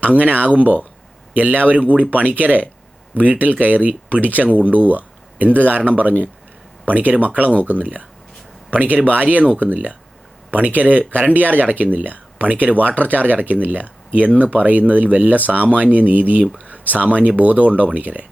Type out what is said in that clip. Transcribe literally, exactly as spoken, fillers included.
അങ്ങനെ ആകുമ്പോൾ എല്ലാവരും കൂടി പണിക്കരെ വീട്ടിൽ കയറി പിടിച്ചങ്ങ് കൊണ്ടുപോവുക. എന്ത് കാരണം പറഞ്ഞ്? പണിക്കർ മക്കളെ നോക്കുന്നില്ല, പണിക്കർ ഭാര്യയെ നോക്കുന്നില്ല, Panicker current charge അടയ്ക്കുന്നില്ല, Panicker water charge അടയ്ക്കുന്നില്ല എന്ന് പറയുന്നതിൽ വല്ല സാമാന്യ നീതിയും സാമാന്യ ബോധമുണ്ടോ പണിക്കരെ?